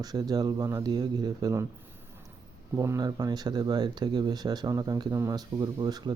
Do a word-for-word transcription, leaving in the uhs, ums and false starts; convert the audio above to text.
জাল বানা দিয়ে ঘিরে ফেলুন। বন্যার পানির সাথে বাইরে থেকে ভেসে আসা অনাকাঙ্ক্ষিত মাছ পুকুরে প্রবেশ করলে।